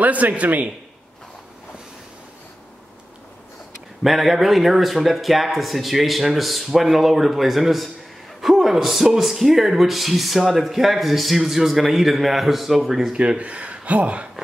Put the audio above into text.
Listening to me. Man, I got really nervous from that cactus situation. I'm just sweating all over the place. I was so scared when she saw that cactus. She was gonna eat it, man. I was so freaking scared. Oh.